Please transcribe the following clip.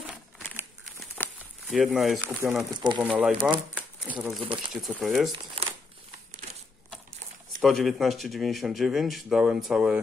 Jedna jest kupiona typowo na live'a. Zaraz zobaczycie, co to jest. 119,99. Dałem całe